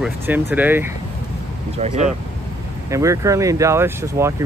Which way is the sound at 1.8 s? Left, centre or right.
Right.